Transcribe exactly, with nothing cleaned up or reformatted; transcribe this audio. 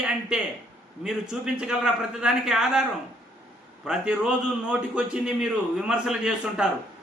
అంటే మీరు చూపించగలరా ప్రతిదానికి ఆధారం? ప్రతిరోజు నోటికొచ్చింది మీరు విమర్శలు చేస్తుంటారు.